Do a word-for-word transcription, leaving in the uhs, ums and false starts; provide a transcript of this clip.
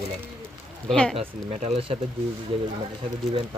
হ্যাঁ। মেটালের সাথে মেটালের সাথে দিবেন।